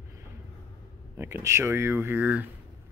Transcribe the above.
I can show you here.